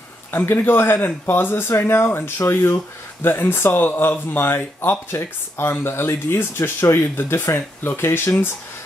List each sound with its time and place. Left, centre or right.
0.3 s speech: left